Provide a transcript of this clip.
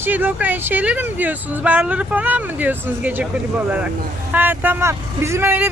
Şey, lokal şeyleri mi diyorsunuz? Barları falan mı diyorsunuz gece kulübü olarak? Ha tamam. Bizim öyle.